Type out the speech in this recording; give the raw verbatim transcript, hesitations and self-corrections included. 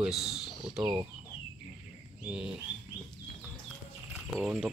Utuh. Nih. Untuk.